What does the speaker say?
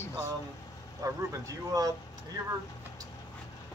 Ruben, have you ever?